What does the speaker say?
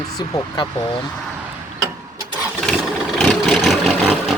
16 ครับผม